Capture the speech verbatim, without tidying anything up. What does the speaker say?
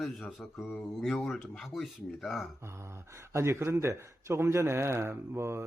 주셔서 그 응용을 좀 하고 있습니다. 아, 아니, 그런데 조금 전에 뭐.